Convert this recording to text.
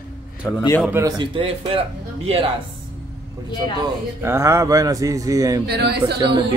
Solo una palomita. Viejo, pero si ustedes fueran, vieras, porque son todos. Ajá, bueno, sí, en Pero es solo uno.